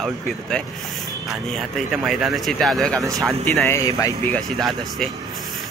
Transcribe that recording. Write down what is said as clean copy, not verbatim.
लावून फिरतोय. आणि आता इथे मैदानाच्या इथे आलो आहे, कारण शांती नाही. हे बाईक बिक अशी जात असते.